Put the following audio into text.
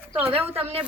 તો હવે હું તમને